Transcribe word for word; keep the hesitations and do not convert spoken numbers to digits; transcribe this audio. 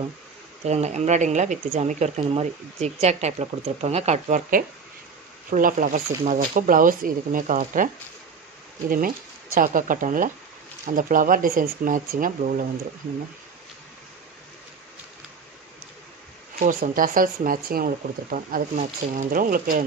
சரிங்களா? எம்ப்ராய்டிங்கில் with ஜமிக்கி work இந்த மாதிரி ஜிக்ஜாக் டைப்பில் கொடுத்துருப்பாங்க. கட் ஒர்க்கு ஃபுல்லாக ஃப்ளவர்ஸ் இது மாதிரி தான் இருக்கும். ப்ளவுஸ் இதுக்குமே காட்டுறேன். இதுவுமே சாக்கா காட்டனில் அந்த ஃப்ளவர் டிசைன்ஸ்க்கு மேட்சிங்காக ப்ளூவில் வந்துடும். இந்த மாதிரி four seven tassels matching உங்களுக்கு கொடுத்துருப்பாங்க. அதுக்கு மேட்சிங் வந்துடும் உங்களுக்கு.